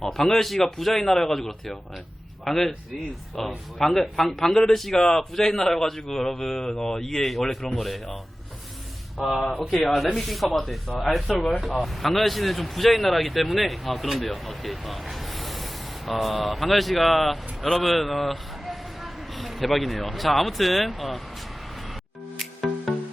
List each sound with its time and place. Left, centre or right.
0.3 s a man's voice: centre
5.7 s a man's voice: centre
22.4 s music: centre